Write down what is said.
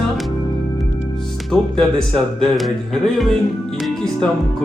159 гривень і якісь там.